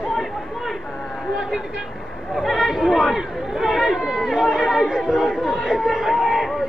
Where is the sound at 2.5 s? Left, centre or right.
Centre.